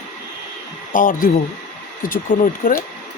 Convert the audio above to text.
পাওয়ার দিব। কিছুক্ষণ ওয়েট করে।